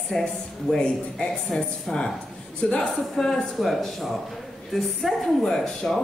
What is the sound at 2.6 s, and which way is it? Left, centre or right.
A man's voice, centre.